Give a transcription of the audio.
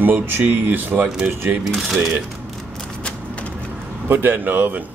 More cheese, like Miss JB said. Put that in the oven.